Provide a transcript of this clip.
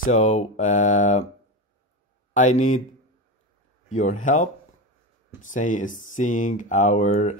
So I need your help seeing our